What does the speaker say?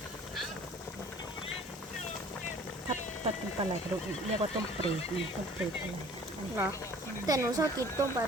ถ้าเป็นปลาไหลเขาเรียกว่าต้มเปรตนี่ต้มเปรตปลาไหล เหรอ แต่หนูชอบกินต้มปลา